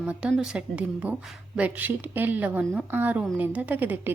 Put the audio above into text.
ಮತ್ತೊಂದು ಸೆಟ್ ದಿಂಬು, ಬೆಡ್ಶೀಟ್ ಎಲ್ಲವನ್ನು ಆ ರೂಮ್ನಿಂದ ತೆಗೆದಿಟ್ಟಿದ್ದ.